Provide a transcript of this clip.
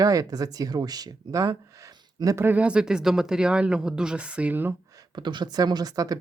За ці гроші. Да? Не прив'язуйтесь до матеріального дуже сильно, тому що це може стати.